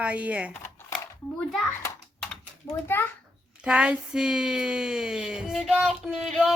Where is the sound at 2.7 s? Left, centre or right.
Left.